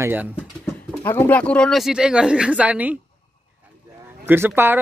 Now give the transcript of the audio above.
Lumayan. Aku mlaku rono sithik enggak kancani. Gur separo.